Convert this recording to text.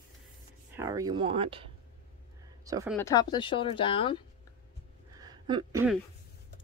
However you want. So from the top of the shoulder down.